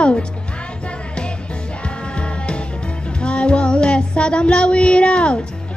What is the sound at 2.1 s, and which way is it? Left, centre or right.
Music, left.